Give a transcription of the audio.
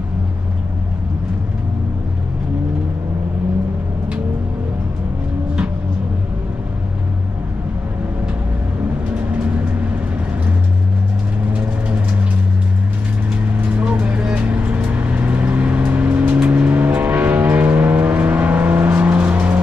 Go, baby.